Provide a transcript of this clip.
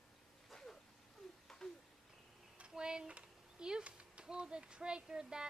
When you pull the trigger, that